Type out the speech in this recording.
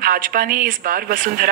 भाजपा ने इस बार वसुंधरा।